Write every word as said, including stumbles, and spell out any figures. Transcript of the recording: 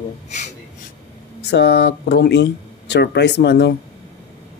Sa room E. Surprise man, no?